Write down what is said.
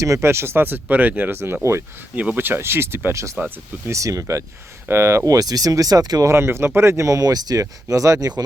7,5-16 передня резина. Ой, ні, вибачаю, 6,5-16, тут не 7,5. Ось, 80 кг на передньому мості, на задніх у